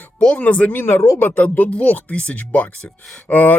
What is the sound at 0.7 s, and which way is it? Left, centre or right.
Speech, left.